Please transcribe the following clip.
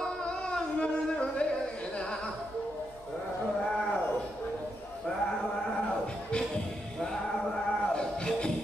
Waaw.